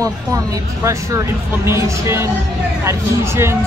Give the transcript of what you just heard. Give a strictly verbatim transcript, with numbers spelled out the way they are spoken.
More importantly, pressure, inflammation, adhesions.